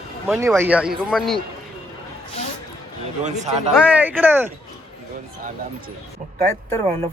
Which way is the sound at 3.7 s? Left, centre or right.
Centre.